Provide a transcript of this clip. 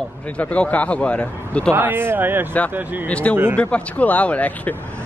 A gente vai pegar o carro agora, do Torras. A gente tem um Uber particular, moleque.